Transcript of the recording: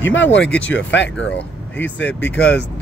You might want to get you a fat girl. He said, because